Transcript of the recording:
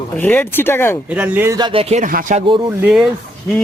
Red Chittagong. এটা লেজটা দেখেন, হাসা গরু লেজ।